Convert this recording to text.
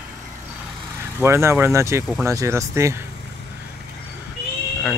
वळणा वळणाचे कोकणाचे रस्ते. आणि.